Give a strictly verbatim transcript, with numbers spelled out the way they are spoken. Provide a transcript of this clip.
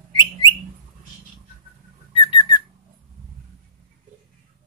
(no speech)